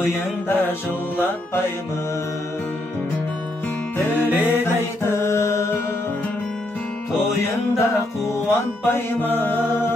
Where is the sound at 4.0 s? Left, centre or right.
Left.